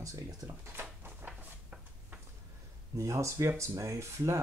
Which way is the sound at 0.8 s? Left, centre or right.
Right.